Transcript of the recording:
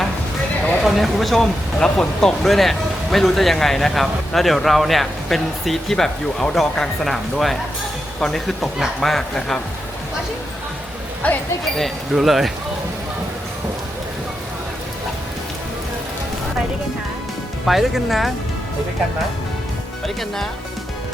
แต่ว่าตอนนี้คุณผู้ชมแล้วฝนตกด้วยเนี่ย ไม่รู้จะยังไงนะครับ แล้วเดี๋ยวเราเนี่ยเป็น seat ที่แบบอยู่ outdoor กลางสนามด้วย ตอนนี้คือตกหนักมากนะครับ Okay, thank you. นี่ดูเลย ไปด้วยกันนะ ไปด้วยกันนะ ไปด้วยกันนะ ไปด้วยกันนะ